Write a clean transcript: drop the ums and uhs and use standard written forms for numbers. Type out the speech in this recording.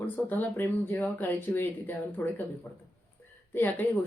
पण स्वतःला प्रेम जेव्हा करायची वेळ येते त्यावेळेला थोडे कमी पडतं. तर या काही गोष्टी.